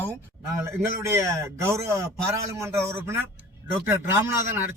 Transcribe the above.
நாங்கள் எங்களுடைய கௌரவ பாராளுமன்ற உறுப்பினர் டாக்டர் ராமநாதன்.